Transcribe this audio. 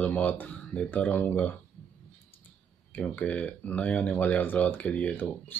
मालूमात देता रहूँगा, क्योंकि नए आने वाले हज़रात के लिए तो।